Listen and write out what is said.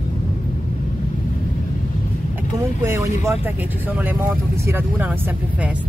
E comunque ogni volta che ci sono le moto che si radunano è sempre festa.